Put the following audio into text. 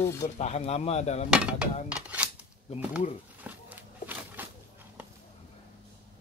Bertahan lama dalam keadaan gembur.